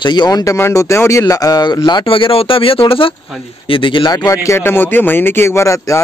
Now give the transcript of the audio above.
अच्छा, ये on demand होते हैं। और ये लाट वगैरह होता है भैया थोड़ा सा? हाँ जी। ये देखिए लाट वाट की आइटम होती है, महीने की एक बार।